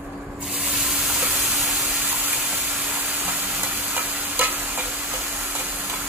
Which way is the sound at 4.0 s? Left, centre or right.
Right.